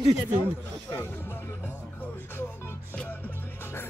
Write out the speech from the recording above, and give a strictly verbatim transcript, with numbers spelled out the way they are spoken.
Jednou.